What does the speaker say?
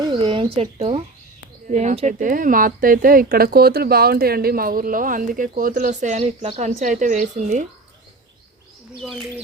ఇది ఏం చెట్టు, ఏం చెట్టు? మా అత్త అయితే ఇక్కడ కోతులు బాగుంటాయండి మా ఊర్లో, అందుకే కోతులు వస్తాయని ఇట్లా కంచె అయితే వేసింది. ఇదిగోండి.